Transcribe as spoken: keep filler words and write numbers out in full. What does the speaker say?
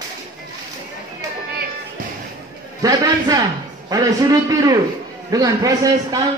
Jatuhan sah oleh sudut biru dengan proses tang.